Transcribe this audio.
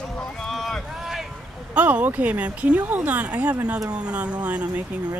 Oh, okay, ma'am. Can you hold on? I have another woman on the line. I'm making a